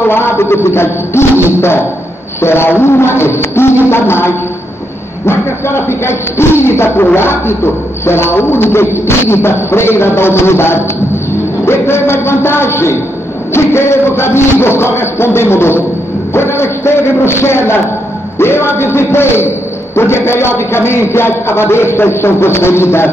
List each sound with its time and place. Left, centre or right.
0.0 s a man's voice: left